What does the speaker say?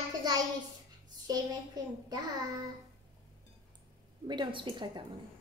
Because I use shaving cream, duh. We don't speak like that, Mommy.